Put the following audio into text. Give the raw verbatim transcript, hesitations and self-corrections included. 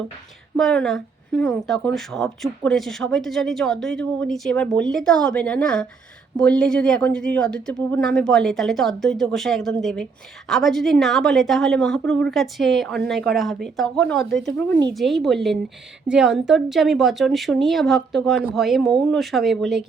বলো না। হুম, তখন সব চুপ করেছে, সবাই তো জানে যে অদ্বৈত প্রভু নিচে, এবার বললে তো হবে না, না বললে যদি এখন যদি অদ্বৈত প্রভুর নামে বলে তাহলে তো অদ্বৈত গোসাই একদম দেবে, আবার যদি না বলে তাহলে মহাপ্রভুর কাছে অন্যায় করা হবে। তখন অদ্বৈত প্রভু নিজেই বললেন যে অন্তর্যামী বচন শুনিয়া ভক্তগণ ভয়ে মৌন সবে বলে।